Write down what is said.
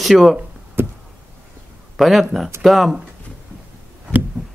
Все. Понятно? Там.